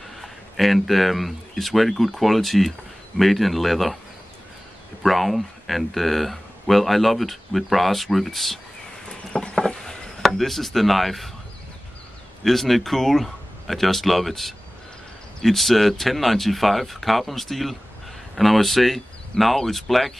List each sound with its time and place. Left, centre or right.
0.2 s speech: centre
5.0 s speech: centre
9.0 s a sound: centre
9.6 s a sound: centre
10.2 s speech: centre
12.4 s speech: centre